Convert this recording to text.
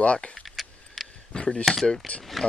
Lock. Pretty stoked.